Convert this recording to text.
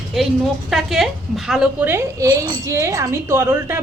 এই নখটাকে ভালো করে এই যে আমি তরলটা